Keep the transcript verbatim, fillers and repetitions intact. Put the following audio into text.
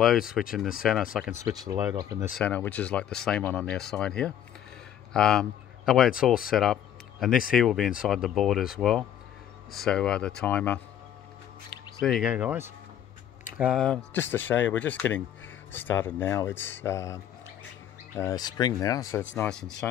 Load switch in the center, so I can switch the load off in the center, which is like the same one on their side here. Um, that way it's all set up, and this here will be inside the board as well. So uh, the timer. So there you go, guys. Uh, just to show you, we're just getting started now. It's uh, uh, spring now, so it's nice and sunny.